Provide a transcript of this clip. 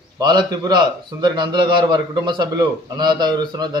బాల త్రిపుర సుందరి నందుల గారు వారి కుటుంబ సభ్యులు అన్నదాత వివరిస్తున్నారు.